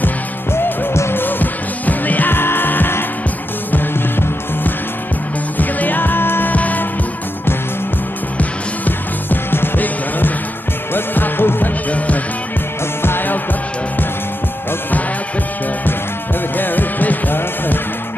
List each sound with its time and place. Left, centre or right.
0.5 s music: left
5.6 s music: left
6.5 s music: left
8.4 s music: left
13.0 s music: left
16.5 s music: left